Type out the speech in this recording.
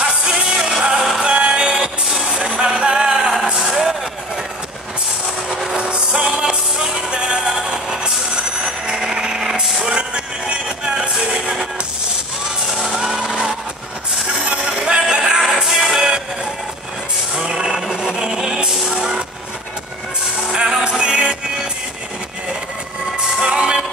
I've seen a lot of things in my life. Some up, some down. But it really didn't matter, baby. It was the fact that I was giving. And I'm still living.